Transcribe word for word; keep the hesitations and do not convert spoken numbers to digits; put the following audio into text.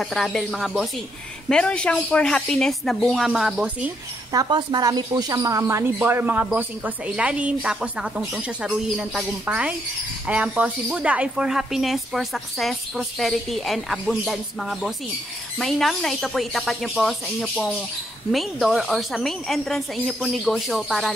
Travel mga bossing. Meron siyang for happiness na bunga mga bossing. Tapos marami po siyang mga money bar mga bossing ko sa ilalim. Tapos nakatungtong siya sa ruyi ng tagumpay. Ayan po, si Buddha ay for happiness, for success, prosperity, and abundance mga bossing. Mainam na ito po itapat niyo po sa inyo pong main door or sa main entrance sa inyo pong negosyo para